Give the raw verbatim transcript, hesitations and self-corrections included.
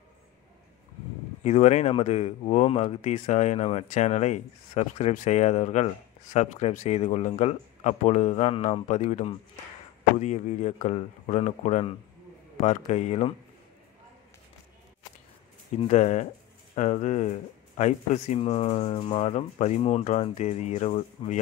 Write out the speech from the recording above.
இதுவரை நமது ஓம் அகத்தீசாய நம சேனலை சப்ஸ்கிரைப் செய்யாதவர்கள் சப்ஸ்கிரைப் செய்து கொள்ளுங்கள். அப்பொழுதுதான் நாம் பதிவிடும் புதிய வீடியோக்கள் உடனுக்குடன் பார்க்க இயலும். இந்த அதாவது ஐப்பசி மாதம் பதிமூன்றாம் தேதி இரவு.